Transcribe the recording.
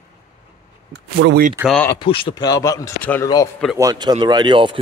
What a weird car. I pushed the power button to turn it off, but it won't turn the radio off.